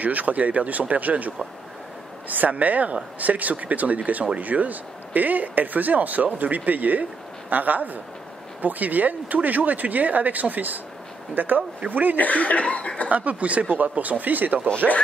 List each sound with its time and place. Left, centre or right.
0.0 s speech: right
11.3 s speech: right
12.2 s speech: left
13.1 s speech: right